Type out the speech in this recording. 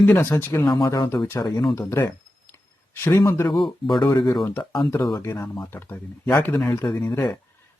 ಇಂದಿನ ಸಂಚಿಕೆಯಲ್ಲಿ ನಾವು ಮಾತಾಡುವಂಥ ವಿಚಾರ ಏನು ಅಂತಂದ್ರೆ, ಶ್ರೀಮಂತರಿಗೂ ಬಡವರಿಗೂ ಇರುವಂಥ ಅಂತರದ ಬಗ್ಗೆ ನಾನು ಮಾತಾಡ್ತಾ ಇದ್ದೀನಿ. ಯಾಕೆ ಇದನ್ನು ಹೇಳ್ತಾ ಇದ್ದೀನಿ ಅಂದ್ರೆ,